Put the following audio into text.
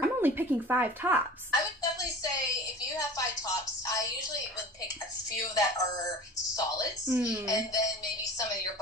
I'm only picking 5 tops. I would definitely say if you have 5 tops, I usually would pick a few that are solids, and then maybe some of your